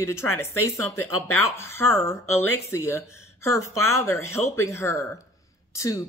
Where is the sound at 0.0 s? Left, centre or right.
Centre.